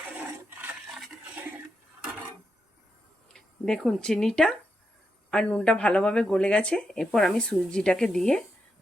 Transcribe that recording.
দেখুন চিনিটা আর নুনটা ভালোভাবে গলে গেছে। এরপর আমি সুজিটাকে দিয়ে